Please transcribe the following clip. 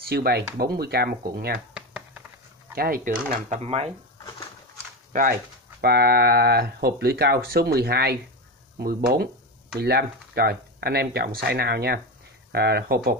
Siêu bền 40k một cuộn nha. Giá thị trường nằm tầm mấy. Rồi, và hộp lưỡi câu số 12, 14, 15. Rồi anh em chọn size nào nha. Hộp.